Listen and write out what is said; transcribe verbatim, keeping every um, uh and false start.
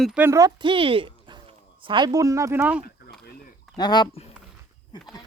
เป็นรถที่ สายบุญนะพี่น้อง นะครับ